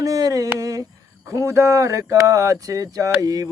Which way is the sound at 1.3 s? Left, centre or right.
Right.